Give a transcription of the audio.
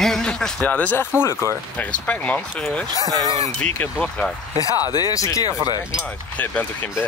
Ja, dat is echt moeilijk hoor. Ja, respect man, serieus. Dat je gewoon 4 keer het bord raakt. Ja, de eerste keer van hem. Echt nice. Je bent toch geen